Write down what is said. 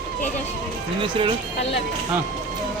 ತೇಜಸ್ವಿ. ನಿನ್ನ ಹೆಸರು ಹೇಳು. ಪಲ್ಲವಿ. ಹಾಂ.